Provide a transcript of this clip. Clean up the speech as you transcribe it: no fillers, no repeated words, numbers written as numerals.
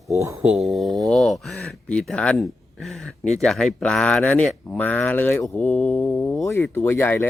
โอ้โห พี่ท่าน นี่จะให้ปลานะเนี่ย มาเลย โอ้โห ตัวใหญ่เลย